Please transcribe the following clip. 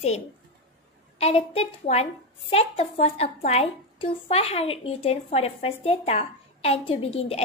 Same. And the third one, set the force applied to 500 Newton for the first data, and to begin the